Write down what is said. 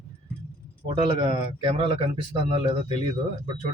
ఫోటోలో కెమెరాలో కనిపిస్తుందో లేదో తెలియదు. ఇప్పుడు.